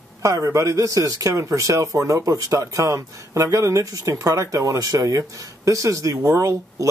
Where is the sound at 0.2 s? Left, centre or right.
Right.